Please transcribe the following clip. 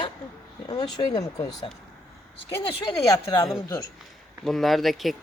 Ama şöyle mi koysak? Gene şöyle yatıralım, dur. Bunlar da kek.